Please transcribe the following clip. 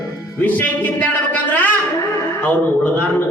ವಿಷಯ ಕಿತ್ತಾಡ್ಬೇಕಂದ್ರ ಅವ್ರನ್ನ ಉಳದಾರ್ನ.